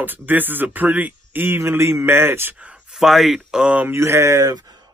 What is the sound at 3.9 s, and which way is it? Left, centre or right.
Speech, right.